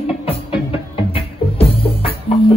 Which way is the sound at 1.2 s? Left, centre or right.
Centre.